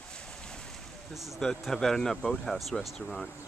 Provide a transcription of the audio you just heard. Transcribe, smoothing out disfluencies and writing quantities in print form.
This is the Taverna Boathouse restaurant.